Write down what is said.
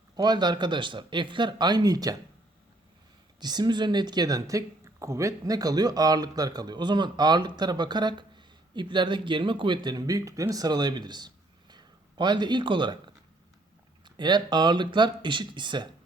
O halde arkadaşlar, F'ler aynı iken cisim üzerine etki eden tek kuvvet ne kalıyor? Ağırlıklar kalıyor. O zaman ağırlıklara bakarak iplerdeki gerilme kuvvetlerinin büyüklüklerini sıralayabiliriz. O halde ilk olarak eğer ağırlıklar eşit ise